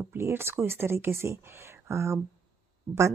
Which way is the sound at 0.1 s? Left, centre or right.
Right.